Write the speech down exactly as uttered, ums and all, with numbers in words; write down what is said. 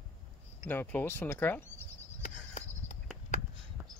No applause from the crowd.